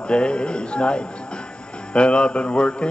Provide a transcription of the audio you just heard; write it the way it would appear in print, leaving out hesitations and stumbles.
Day's night, and I've been working.